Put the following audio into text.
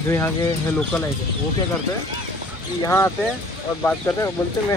जो यहाँ के है लोकल है वो क्या करते हैं कि यहाँ आते हैं और बात करते हैं, बोलते हैं मैं।